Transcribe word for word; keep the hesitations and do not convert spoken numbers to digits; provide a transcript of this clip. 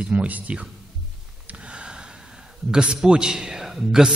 Седьмой стих. Господь, Господь,